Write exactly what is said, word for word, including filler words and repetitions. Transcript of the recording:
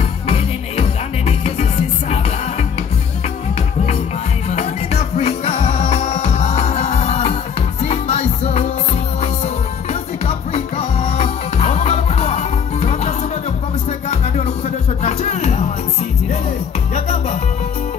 Made in Uganda, Eddy Kenzo sisaga. Oh my man. In Africa, see my soul, music Africa. Omugalo muliwa Sebakasibebye okuva mu Steganga ndi wano ku Federation naki. Yeye yagamba.